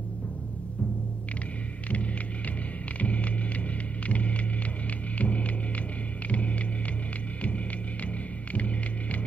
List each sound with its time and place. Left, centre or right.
3.0 s music: left